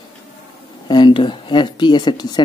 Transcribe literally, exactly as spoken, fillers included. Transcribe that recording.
And uh, F P S.